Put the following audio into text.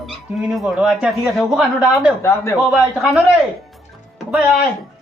তুমি নু বড়, আচ্ছা ঠিক আছে, ওগু কানো ডাক দেও। ডাক দেও। ও ভাই, তো কানো রে? ও ভাই, আয়।